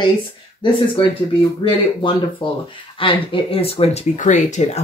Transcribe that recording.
This is going to be really wonderful, and it is going to be creating a